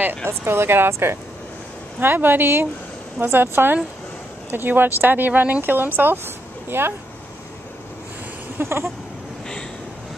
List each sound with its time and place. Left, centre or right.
0.3 s a woman's voice: right
8.5 s speech: right